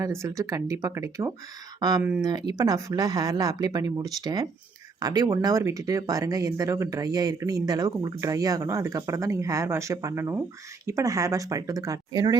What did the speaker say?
Result கண்டிப்பாக கிடைக்கும். இப்போ நான் ஃபுல்லாக ஹேரில் அப்ளை பண்ணி முடிச்சிட்டேன். அப்படியே 1 ஹவர் விட்டுட்டு பாருங்கள் எந்த அளவுக்கு ட்ரை ஆகிருக்குன்னு. இந்த அளவுக்கு உங்களுக்கு ட்ரை ஆகணும். அதுக்கப்புறம் தான் நீங்கள் ஹேர் வாஷே பண்ணணும். இப்போ நான் ஹேர் வாஷ் பண்ணிட்டு வந்து காட்டுறேன். என்னுடைய.